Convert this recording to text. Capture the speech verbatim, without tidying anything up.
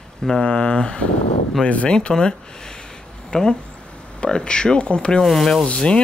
Na, no evento, né? Então, partiu, comprei um melzinho.